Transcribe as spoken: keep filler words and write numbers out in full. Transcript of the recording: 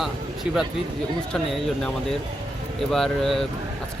শিবরাত্রির যে অনুষ্ঠানের জন্য আমাদের এবার আজকে।